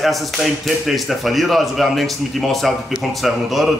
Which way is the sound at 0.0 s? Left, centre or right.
Centre.